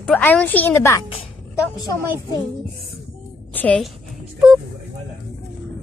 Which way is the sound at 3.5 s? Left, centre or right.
Centre.